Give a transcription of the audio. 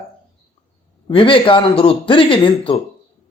ವಿವೇಕಾನಂದರು ತಿರುಗಿ ನಿಂತು.